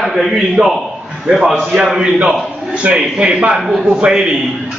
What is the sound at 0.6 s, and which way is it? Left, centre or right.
A man's voice, centre.